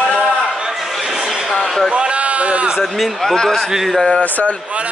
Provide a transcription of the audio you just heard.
Là, il y a les admins, beau gosse, lui il est à la salle.